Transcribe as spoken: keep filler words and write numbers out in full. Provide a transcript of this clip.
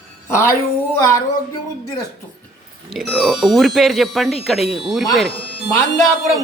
ఆయు ఆరోగ్య వృద్ధిరస్తు. ఊరి పేరు చెప్పండి, ఇక్కడ ఈ ఊరి పేరు. మాందాపురం.